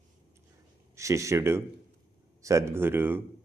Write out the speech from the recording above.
శిష్యుడు: సద్గురు.